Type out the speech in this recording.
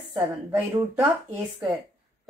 7 by root of a square.